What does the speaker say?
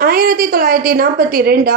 1942.